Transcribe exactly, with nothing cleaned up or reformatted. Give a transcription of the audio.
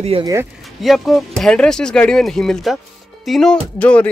दिया गया है। ये आपको हेडरेस्ट इस गाड़ी में नहीं मिलता। तीनों जो।